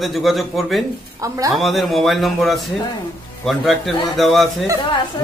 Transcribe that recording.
যোগাযোগ করবেন। আমাদের মোবাইল নম্বর আছে, কন্ট্রাক্টের মধ্যে দেওয়া আছে।